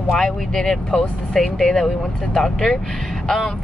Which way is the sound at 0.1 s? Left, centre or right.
Centre.